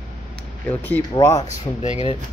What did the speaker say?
It'll keep rocks from dinging it.